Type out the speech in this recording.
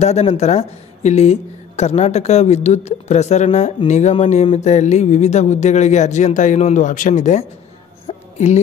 ಅದಾದ ನಂತರ ಇಲ್ಲಿ ಕರ್ನಾಟಕ ವಿದ್ಯುತ್ ಪ್ರಸರಣ ನಿಗಮ ನಿಯಮಿತದಲ್ಲಿ ವಿವಿಧ ಹುದ್ದೆಗಳಿಗೆ ಅರ್ಜಿ ಅಂತ ಏನೋ ಒಂದು ಆಪ್ಷನ್ ಇದೆ. ಇಲ್ಲಿ.